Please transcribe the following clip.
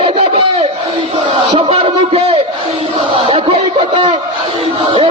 যাবে সবার মুখে একই কথা।